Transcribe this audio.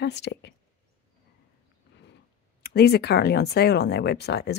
Fantastic. These are currently on sale on their website as